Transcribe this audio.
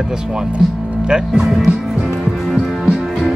This one. Okay?